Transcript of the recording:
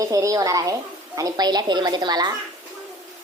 फेरी होणार आहे आणि पहिल्या फेरीमध्ये तुम्हाला.